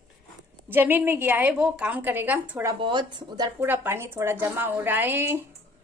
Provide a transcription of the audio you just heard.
जमीन में गया है, वो काम करेगा थोड़ा बहुत। उधर पूरा पानी थोड़ा जमा हो रहा है।